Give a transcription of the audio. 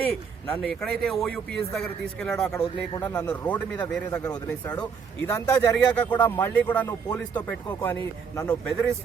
నన్ను ఎక్కడైతే OUPS దగ్గర తీసుకెళ్లాడో అక్కడ వదిలేయకుండా నన్ను రోడ్డు మీద వేరే దగ్గర వదిలేశాడు. ఇదంతా జరిగాక కూడా మళ్ళీ కూడా నువ్వు పోలీస్తో పెట్టుకోకు అని నన్ను బెదిరిస్తూ.